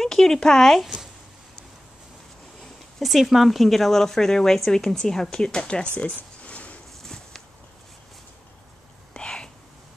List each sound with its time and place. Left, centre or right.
0.0 s speech: centre
3.0 s speech: centre; by 5.9 s left
5.9 s a sound: left
7.0 s walk: centre
9.1 s whispering: left